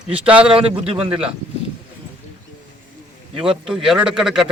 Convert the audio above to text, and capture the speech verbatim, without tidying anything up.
ಇಷ್ಟಾದ್ರೆ ಅವನಿಗೆ ಬುದ್ಧಿ ಬಂದಿಲ್ಲ. ಇವತ್ತು ಎರಡು ಕಡೆ.